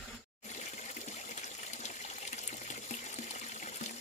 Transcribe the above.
(no speech)